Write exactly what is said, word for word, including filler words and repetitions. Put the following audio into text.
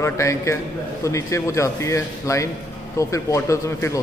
Tank है, तो नीचे वो जाती है लाइन, तो फिर बॉटल्स में फिल होती है।